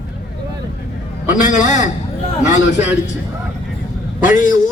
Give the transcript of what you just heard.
பண்ணாங்களா? 4 வருஷம் ஆயிடுச்சு. பழைய.